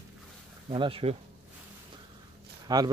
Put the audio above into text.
Mana shu. Har.